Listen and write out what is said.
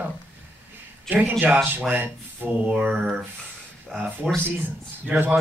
Drake and Josh went for 4 seasons. You guys watch?